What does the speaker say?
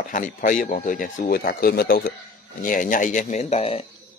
ហានិភ័យបងធ្វើចេះសួរថាឃើញមើលទៅញ៉ែញ៉ៃចេះមែនតែ។